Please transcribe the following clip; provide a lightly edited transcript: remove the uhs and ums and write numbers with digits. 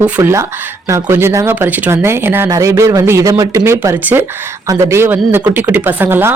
பூ ஃபுல்லாக நான் கொஞ்சம் தாங்க பறிச்சுட்டு வந்தேன். ஏன்னா நிறைய பேர் வந்து இதை மட்டுமே பறித்து அந்த டே வந்து இந்த குட்டி குட்டி பசங்கள்லாம்.